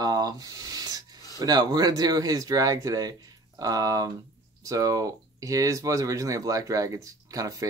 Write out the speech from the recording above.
But no, we're gonna do his drag today. So his was originally a black drag. It's kind of faded.